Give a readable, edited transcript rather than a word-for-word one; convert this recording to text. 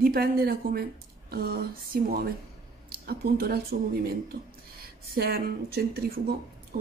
Dipende da come si muove, appunto dal suo movimento, se è centrifugo.